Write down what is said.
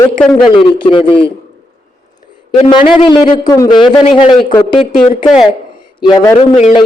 ஏக்கங்கள் இருக்கிறது. என் மனதில் இருக்கும் வேதனைகளை கொட்டி தீர்க்க எவரும் இல்லை.